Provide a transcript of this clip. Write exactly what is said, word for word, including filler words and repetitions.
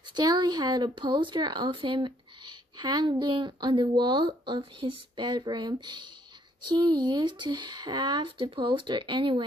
Stanley had a poster of him hanging on the wall of his bedroom. He used to have the poster anywhere.